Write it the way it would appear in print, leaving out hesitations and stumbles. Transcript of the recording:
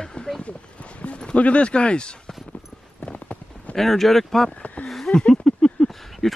Look at this, guys. Energetic pup. You're